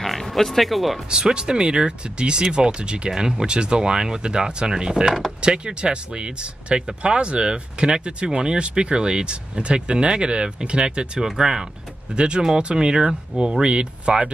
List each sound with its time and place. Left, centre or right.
0.0 s speech: centre
1.1 s speech: right
3.1 s speech: centre
3.4 s speech: right
11.1 s speech: right
12.2 s speech: right